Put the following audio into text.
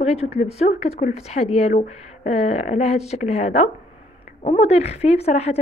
بغيتو تلبسوه كتكون الفتحة ديالو على هذا الشكل هذا، وموديل خفيف صراحة.